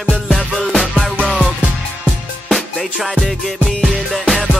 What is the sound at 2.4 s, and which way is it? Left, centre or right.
Music, centre.